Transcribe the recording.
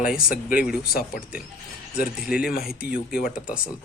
हे सगळे व्हिडिओ सापडतील. जर दिलेली माहिती योग्य वाटत असेल.